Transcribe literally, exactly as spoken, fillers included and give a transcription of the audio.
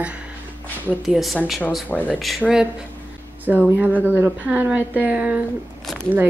With the essentials for the trip. So we have like a little pad right there, like.